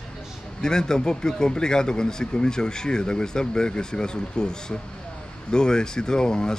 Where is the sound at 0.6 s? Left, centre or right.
Centre.